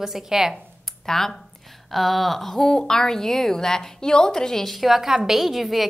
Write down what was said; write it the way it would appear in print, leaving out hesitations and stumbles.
Você quer, tá? Who are you, né? E outra, gente, que eu acabei de ver.